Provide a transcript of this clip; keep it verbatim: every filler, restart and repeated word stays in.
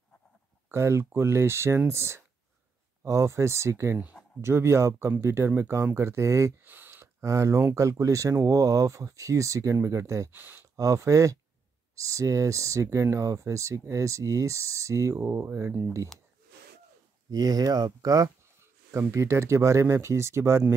Calculations of a second. जो भी आप कंप्यूटर में काम करते हैं, लॉन्ग कैलकुलेशन, वो आप फ्यू सेकेंड में करते हैं। Of a second, of a S E C O N D। ये है आपका कंप्यूटर के बारे में। फिर इसके बाद।